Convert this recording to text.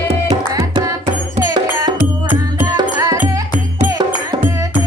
میں تاں پچھیا گراں دا گھر کتھے سنگ۔